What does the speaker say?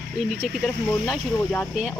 ये नीचे की तरफ मुड़ना शुरू हो जाते हैं।